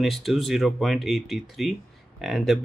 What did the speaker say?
Is to 0.83, and the